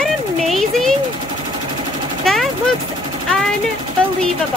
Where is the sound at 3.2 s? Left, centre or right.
Centre.